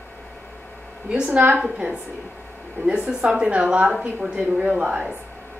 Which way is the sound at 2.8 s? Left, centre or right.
Right.